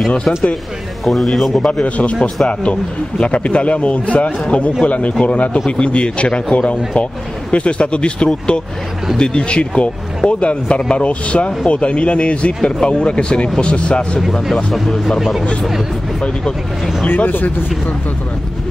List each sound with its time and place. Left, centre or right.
1.0 s speech: centre
1.7 s speech: left
2.1 s speech: centre
2.4 s speech: left
14.3 s speech: centre
17.1 s speech: left